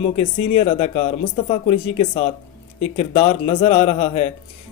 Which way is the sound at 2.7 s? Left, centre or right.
Centre.